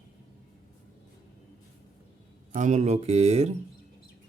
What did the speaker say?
আমলকের।